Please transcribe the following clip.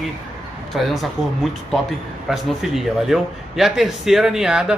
Trazendo essa cor muito top para cinofilia, valeu? E a terceira ninhada.